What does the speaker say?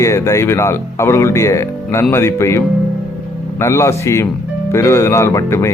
தயவினால் அவர்களுடைய நன்மதிப்பையும் நல்லாசியையும் பெறுவதனால் மட்டுமே.